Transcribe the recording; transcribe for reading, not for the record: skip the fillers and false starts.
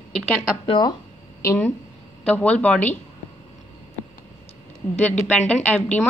It can appear in the whole body. The dependent edema.